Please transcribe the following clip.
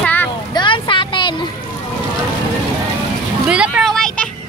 Doon sa atin. Blue pro white eh.